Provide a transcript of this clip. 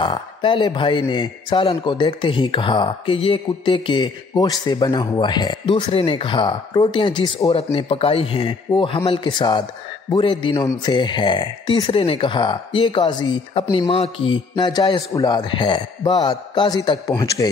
पहले भाई ने सालन को देखते ही कहा कि ये कुत्ते के गोश्त से बना हुआ है। दूसरे ने कहा, रोटियां जिस औरत ने पकाई हैं वो हमल के साथ बुरे दिनों से है। तीसरे ने कहा, ये काजी अपनी माँ की नाजायज़ औलाद है। बात काजी तक पहुंच गई।